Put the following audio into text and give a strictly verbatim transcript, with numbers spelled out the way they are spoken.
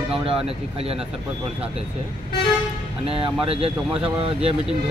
ગામડા અને ચીખલિયાના સરપંચ પણ સાથે છે. અને અમારે જે ચોમાસામાં જે મિટિંગ.